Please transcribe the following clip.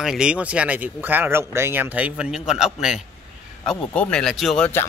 Hành lý con xe này thì cũng khá là rộng. Đây anh em thấy phần những con ốc này, ốc của cốp này là chưa có chạm.